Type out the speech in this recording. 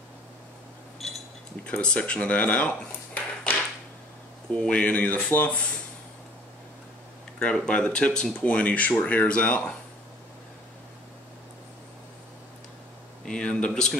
You cut a section of that out. Pull away any of the fluff. Grab it by the tips and pull any short hairs out. And I'm just going